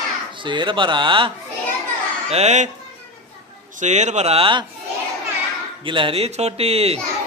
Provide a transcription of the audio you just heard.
शेर बड़ा, शेर बड़ा, गिलहरी छोटी।